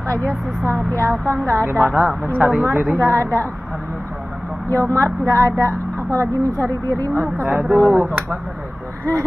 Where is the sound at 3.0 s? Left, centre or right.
Right.